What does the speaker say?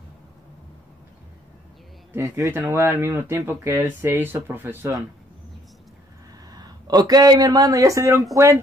Te inscribiste en la UA al mismo tiempo que él se hizo profesor. Ok, mi hermano, ya se dieron cuenta.